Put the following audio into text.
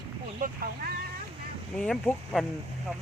หุ่นเบิ่งเขางามงาม มีน้ำพุกมัน เขา